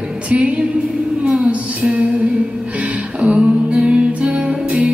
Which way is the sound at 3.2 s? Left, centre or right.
Right.